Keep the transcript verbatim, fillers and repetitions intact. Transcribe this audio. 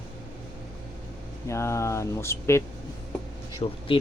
Yan, MOSFET. Shorty.